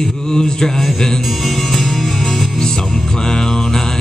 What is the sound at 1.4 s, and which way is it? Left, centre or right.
Music, centre.